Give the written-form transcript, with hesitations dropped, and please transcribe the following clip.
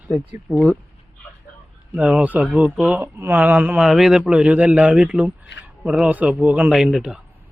തെച്ചിപ്പൂവ്, റോസാപ്പൂ. ഇപ്പോൾ മഴ പെയ്തപ്പോൾ ഒരുവിധം എല്ലാ വീട്ടിലും ഇവിടെ റോസാപ്പൂവൊക്കെ ഉണ്ടായിട്ടുണ്ട് കേട്ടോ.